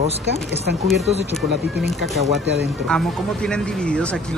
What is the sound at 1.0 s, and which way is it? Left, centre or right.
Speech, centre.